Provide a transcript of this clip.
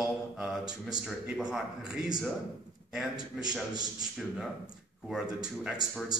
To Mr. Eberhard Riese and Michel Spillner, who are the two experts